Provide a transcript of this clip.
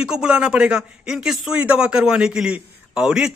को बुलाना पड़ेगा इनकी सुई दवा करवाने के लिए। और ये।